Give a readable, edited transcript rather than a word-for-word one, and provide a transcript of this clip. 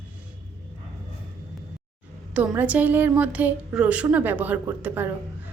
তোমরা চাইলে এর মধ্যে রসুনও ব্যবহার করতে পারো।